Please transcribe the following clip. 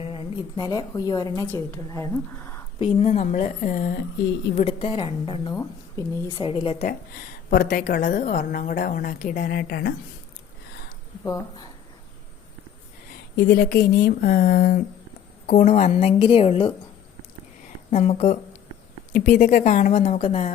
ഇന്നലെ ഈ ഒരെണ്ണം ചെയ്തിട്ടുള്ളായിരുന്നു. അപ്പോൾ ഇന്ന് നമ്മൾ ഈ ഇവിടുത്തെ രണ്ടെണ്ണവും പിന്നെ ഈ സൈഡിലത്തെ പുറത്തേക്കുള്ളത് ഒരെണ്ണം കൂടെ ഓണാക്കി ഇടാനായിട്ടാണ്. അപ്പോൾ ഇതിലൊക്കെ ഇനിയും കൂണ് വന്നെങ്കിലേ ഉള്ളൂ നമുക്ക്. ഇപ്പം ഇതൊക്കെ കാണുമ്പോൾ നമുക്ക്.